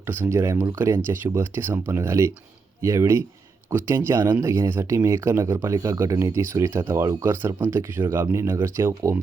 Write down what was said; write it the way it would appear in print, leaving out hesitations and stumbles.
संजय रायमुलकर यांच्या शुभ हस्ते संपन्न झाले. यावेळी कुस्त्यांचा आनंद घेण्यासाठी मेहकर नगरपालिका गटनेते सुरेश ताता वाळूकर, सरपंच किशोर गाबणे, नगरसेवक ओम.